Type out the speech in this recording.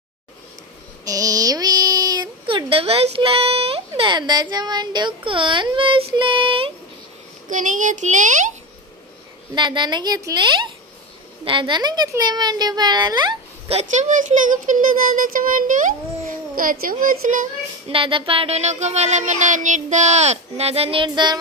ए वीर, कुठं बसलाय? दादाच्या मांडीवर कोण बसलाय? कोणी घेतले? दादाने घेतले? दादाने घेतले मांडीव बाळाला? कसे बसले ग पिल्लू दादाच्या मांडीवर? कसे बसलं? दादा पाडू नको मला म्हणा, नीट धर दादा, नीट धर.